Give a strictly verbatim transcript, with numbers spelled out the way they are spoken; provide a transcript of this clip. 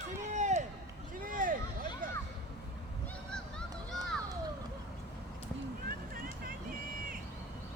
십일! 십일!